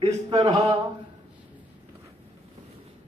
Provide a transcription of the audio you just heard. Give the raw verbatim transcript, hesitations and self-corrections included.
इस तरह।